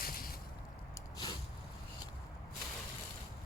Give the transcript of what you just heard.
(no speech)